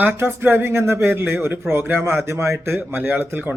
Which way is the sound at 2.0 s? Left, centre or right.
Right.